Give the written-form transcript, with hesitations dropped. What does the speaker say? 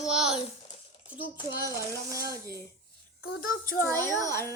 와, 구독, 좋아요, 알람 해야지. 구독, 좋아요. 알람.